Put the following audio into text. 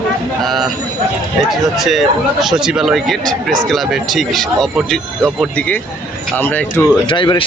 এটি হচ্ছে সচিবালয় গেট, প্রেস ক্লাবের ঠিক অপর দিকে। আমরা একটু ড্রাইভারের।